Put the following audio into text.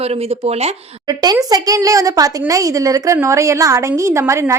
வரும். இது போல 10 செகண்ட்லேயே வந்து பார்த்தீங்கன்னா இதில் இருக்கிற நுரையெல்லாம் அடங்கி இந்த மாதிரி.